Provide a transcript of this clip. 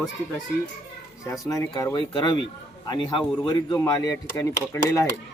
व्यवस्थित अशी शासनाने कारवाई करावी आणि हा उर्वरित जो माल या ठिकाणी पकडलेला आहे.